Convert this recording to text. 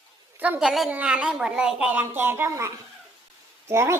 ร่มจะเล่นงานให้หมดเลยใครรังแกร่มอ่ะ เสือไม่